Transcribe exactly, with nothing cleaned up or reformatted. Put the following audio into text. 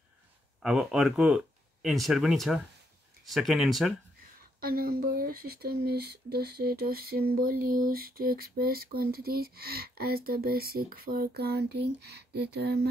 अब अर्को answer पनि छ, second answer. A number system is the set of symbols used to express quantities as the basic for counting, determining.